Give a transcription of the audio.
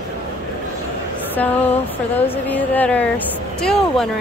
So for those of you that are still wondering